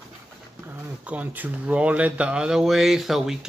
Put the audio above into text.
I'm going to roll it the other way so we